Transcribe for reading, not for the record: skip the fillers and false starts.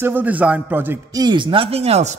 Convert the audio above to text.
Civil design project is nothing else.